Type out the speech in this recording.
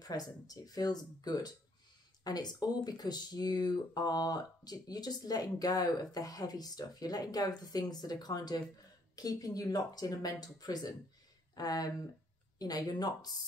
present. It feels good. And it's all because you're just letting go of the heavy stuff. You're letting go of the things that are kind of keeping you locked in a mental prison. You know, you're not